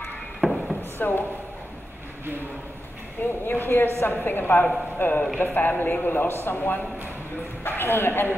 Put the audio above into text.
So you hear something about the family who lost someone, and